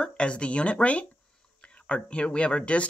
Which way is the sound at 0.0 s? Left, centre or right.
Left.